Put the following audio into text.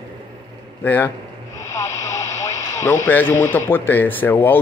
né? Não perde muita potência. O